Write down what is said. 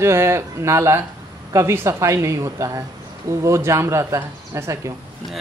जो है नाला कभी सफाई नहीं होता है, वो जाम रहता है, ऐसा क्यों?